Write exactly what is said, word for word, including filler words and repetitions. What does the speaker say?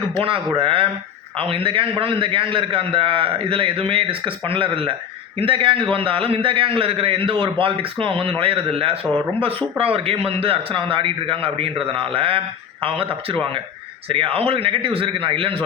போனால் கூட அவங்க இந்த கேங் போனாலும் இந்த கேங்கில் இருக்க அந்த இதில் எதுவுமே டிஸ்கஸ் பண்ணல இல்லை. இந்த கேங்குக்கு வந்தாலும் இந்த கேங்கில் இருக்கிற எந்த ஒரு பாலிடிக்ஸ்க்கும் அவங்க வந்து நுழையிறது இல்லை. ஸோ ரொம்ப சூப்பராக ஒரு கேம் வந்து அர்ச்சனா வந்து ஆடிட்டு இருக்காங்க அப்படின்றதுனால அவங்க தப்பிச்சிருவாங்க, சரியா? அவங்களுக்கு நெகட்டிவ்ஸ் இருக்குது, நான் இல்லைன்னு.